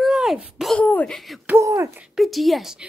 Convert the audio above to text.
Life, boy, BTS.